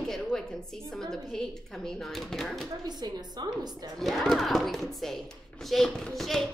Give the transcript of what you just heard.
It. Oh, I can see some of the paint coming on here. Probably sing a song with that. Yeah, we could say, shake, shake.